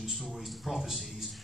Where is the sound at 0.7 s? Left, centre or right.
Centre.